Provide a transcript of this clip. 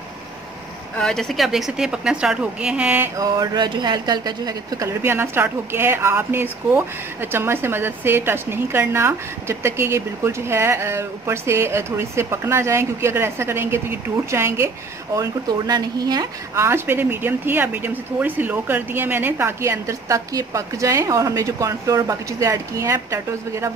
जैसे कि आप देख सकते हैं पकना स्टार्ट हो गए हैं और जो है हल्का हल्का जो है इस पर कलर भी आना स्टार्ट हो गया है। आपने इसको चम्मच से मदद से टच नहीं करना जब तक कि ये बिल्कुल जो है ऊपर से थोड़े से पक ना जाएँ, क्योंकि अगर ऐसा करेंगे तो ये टूट जाएंगे और इनको तोड़ना नहीं है। आंच पहले मीडियम थी, अब मीडियम से थोड़ी सी लो कर दी है मैंने ताकि अंदर तक ये पक जाएँ। और हमने जो कॉर्नफ्लोर और बाकी चीज़ें ऐड की हैं, पोटैटोज़ वगैरह।